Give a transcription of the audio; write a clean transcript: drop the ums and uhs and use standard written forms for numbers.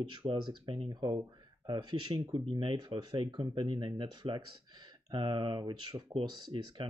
Which was explaining how phishing could be made for a fake company named Netflix, which of course is kind